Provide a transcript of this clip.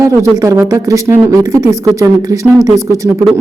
రోజుల తర్వాత కృష్ణను వెతికి తీసుకొచ్చాను. కృష్ణను తీసుకొచ్చినప్పుడు.